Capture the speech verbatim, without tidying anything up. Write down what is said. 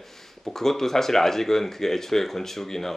뭐 그것도 사실 아직은 그게 애초에 건축이나.